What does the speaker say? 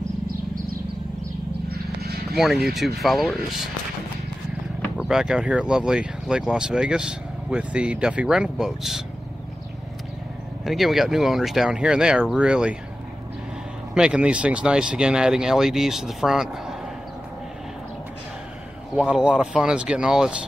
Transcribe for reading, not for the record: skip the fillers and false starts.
Good morning, YouTube followers. We're back out here at lovely Lake Las Vegas with the Duffy Rental Boats. And again, we got new owners down here, and they are really making these things nice. Again, adding LEDs to the front. What a lot of fun is getting all its